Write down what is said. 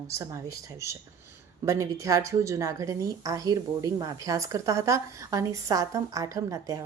સમાવેશ થયો છે. બંને વિદ્યાર્થીઓ જૂનાગઢની આહિર બોર્ડિંગમાં અભ્યાસ કરતા હતા અને સાતમ આઠમના તહેવાર.